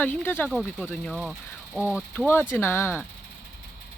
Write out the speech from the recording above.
힘든 작업이거든요. 도화지나.